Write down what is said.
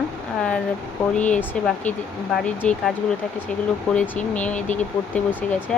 আর পড়িয়ে এসে বাকি বাড়ির যেই কাজগুলো থাকে সেগুলো করেছি। মেয়ে এদিকে পড়তে বসে গেছে।